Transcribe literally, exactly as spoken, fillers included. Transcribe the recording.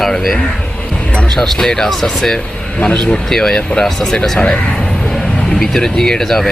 ছাড়বে। মানুষ আসলে এটা আস্তে আস্তে মানুষ ভর্তি হয়, এরপরে আস্তে আস্তে এটা ছাড়ে, ভিতরের দিকে এটা যাবে।